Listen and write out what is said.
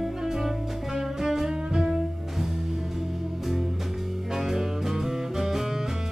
(no speech)